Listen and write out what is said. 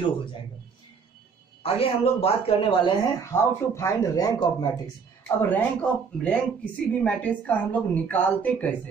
हो जाएगा। आगे हम लोग बात करने वाले हैं how to find rank of matrix. अब रैंक किसी भी मैट्रिक्स का हम लोग निकालते कैसे।